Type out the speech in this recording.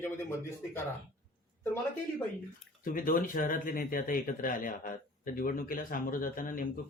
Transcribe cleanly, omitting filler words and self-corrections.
त्याच्यामध्ये मध्यस्थी करा, तर मला केली पाहिजे. तुम्ही दोन शहरातले नेते आता एकत्र आले आहात, तर निवडणुकीला सामोरं जाताना नेमकं